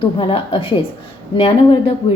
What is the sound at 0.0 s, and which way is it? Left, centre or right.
A woman's voice, left.